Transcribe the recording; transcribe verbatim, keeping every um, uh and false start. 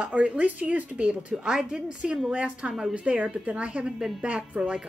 Or at least you used to be able to. I didn't see them the last time I was there, but then I haven't been back for like